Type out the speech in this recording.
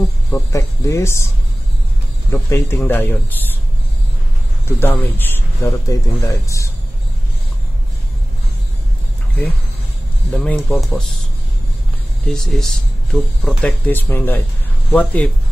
Protect these rotating diodes, to damage the rotating diodes. Okay, the main purpose, this is to protect this main diode. What if